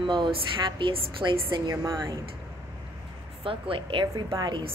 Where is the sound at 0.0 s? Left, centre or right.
Right.